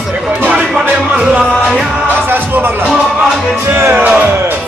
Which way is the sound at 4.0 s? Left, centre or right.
Right.